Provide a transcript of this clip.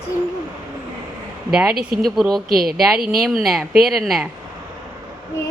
Daddy Singapore, okay. Daddy name என்ன? பேர் என்ன?